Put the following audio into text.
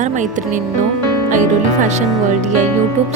मैत्रिणींनो, Airoli fashion world या YouTube.